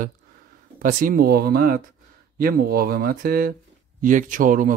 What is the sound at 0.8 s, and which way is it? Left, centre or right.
Speech, right.